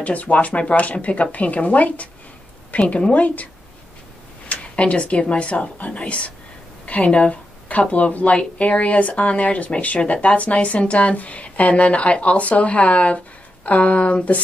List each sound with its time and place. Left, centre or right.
0.0 s a woman's voice: left
4.5 s speech: left